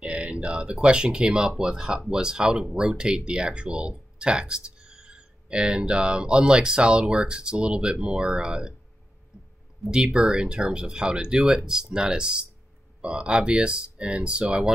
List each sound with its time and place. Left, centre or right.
0.0 s speech: centre
9.8 s speech: centre